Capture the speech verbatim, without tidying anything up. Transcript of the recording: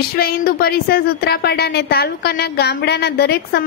વિશ્વ હિન્દુ પરિષદ સુત્રાપાડાને તાલુકાના ગામડાના દરેક સમાજ.